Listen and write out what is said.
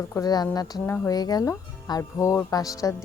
করে রান্না টান্না হয়ে গেল। আর ভোর 5টার।